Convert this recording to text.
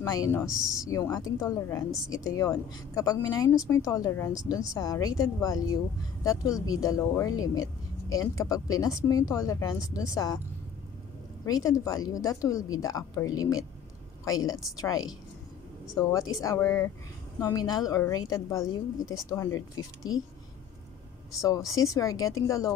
Minus yung ating tolerance, ito yon. Kapag minus mo yung tolerance dun sa rated value, that will be the lower limit. And kapag plinas mo yung tolerance dun sa rated value, that will be the upper limit. Okay, let's try. So, what is our nominal or rated value? It is 250. So, since we are getting the lower